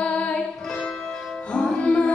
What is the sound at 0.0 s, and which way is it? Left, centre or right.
Music, left.